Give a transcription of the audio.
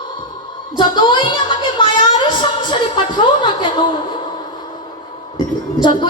যতই আমাকে মায়ার সংসারে পাঠাও না কেন, যত।